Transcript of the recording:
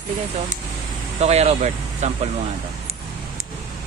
Guys, oh. Ito Kuya Robert, sample mo nga to.